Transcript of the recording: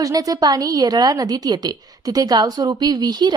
योजनेचे पाणी येरळा नदीत येते. तिथे गावस्वरूपी विहीर.